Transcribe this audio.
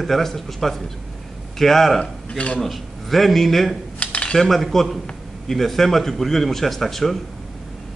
Τεράστιες προσπάθειες. Και άρα, γεγονός, δεν είναι θέμα δικό του. Είναι θέμα του Υπουργείου Δημοσίας Τάξεως.